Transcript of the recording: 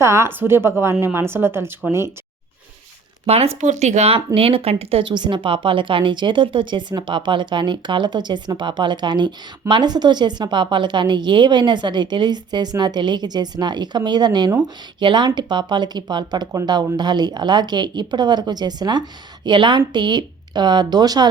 సూర్యభగవాన్ని మనసులో తలుచుకొని మనస్ఫూర్తిగా నేను కంటితో చూసిన పాపాలు కానీ, చేతులతో చేసిన పాపాలు కానీ, కాళ్ళతో చేసిన పాపాలు కానీ, మనసుతో చేసిన పాపాలు కానీ ఏవైనా సరే, తెలిసి చేసినా తెలియక చేసినా ఇక మీద నేను ఎలాంటి పాపాలకి పాల్పడకుండా ఉండాలి. అలాగే ఇప్పటి వరకు చేసిన ఎలాంటి దోషాలు.